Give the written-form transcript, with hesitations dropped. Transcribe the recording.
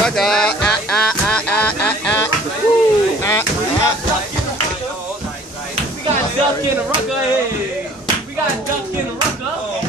We got Duck in the Rucker. Hey. We got Duck in the Rucker.